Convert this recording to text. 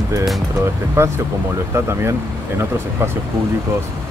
Dentro de este espacio, como lo está también en otros espacios públicos.